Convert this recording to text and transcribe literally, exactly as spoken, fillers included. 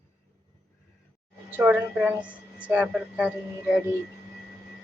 చూడండి ఫ్రెండ్స్, చేపల curry ready.